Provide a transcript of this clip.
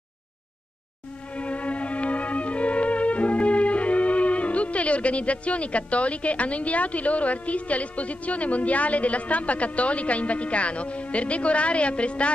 Tutte le organizzazioni cattoliche hanno inviato i loro artisti all'Esposizione Mondiale della Stampa Cattolica in Vaticano per decorare e apprestare.